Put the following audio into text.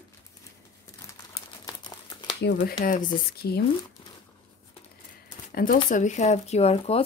Here we have the scheme. And also we have QR code.